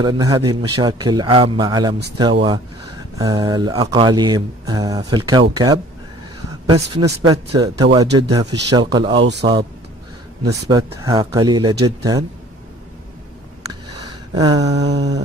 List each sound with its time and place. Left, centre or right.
0.0 s speech: centre
3.2 s speech: centre
9.2 s a man's voice: right
10.4 s speech: centre
13.7 s a sound: centre
15.0 s speech: centre